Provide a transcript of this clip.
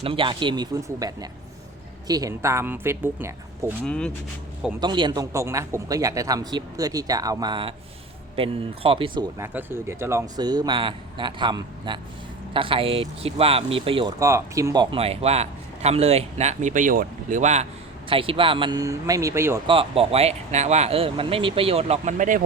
น้ำยาเคมีฟื้นฟูแบตเนี่ย ที่เห็นตาม Facebook เนี่ย ผมต้องเรียนตรงๆนะ ผมก็อยากจะทำคลิปเพื่อที่จะเอามา เป็นข้อพิสูจน์นะ ก็คือเดี๋ยวจะลองซื้อมานะทำนะ ถ้าใครคิดว่ามีประโยชน์ก็พิมพ์บอกหน่อยว่าทำเลยนะมีประโยชน์ หรือว่าใครคิดว่ามันไม่มีประโยชน์ก็บอกไว้นะว่าเออมันไม่มีประโยชน์หรอกมันไม่ได้